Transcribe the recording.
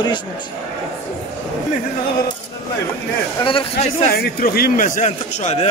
يعني تروح يما زان تقشع.